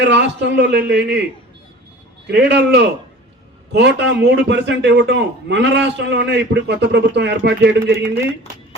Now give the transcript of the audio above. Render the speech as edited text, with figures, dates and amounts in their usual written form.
రాష్ట్రంలో లేని క్రీడల్లో కోటా 3% ఇవ్వటం మన రాష్ట్రంలోనే ఇప్పుడు కొత్త ప్రభుత్వం ఏర్పాటు చేయడం జరిగింది.